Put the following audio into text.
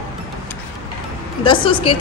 दसोस.